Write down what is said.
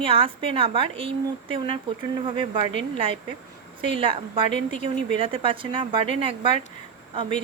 আসবেন আবার। এই মুহূর্তে ওনার প্রচণ্ডভাবে বার্ডেন লাইফে, সেই বার্ডেন থেকে উনি বেরাতে পারছেন না। বার্ডেন একবার বেরিয়ে।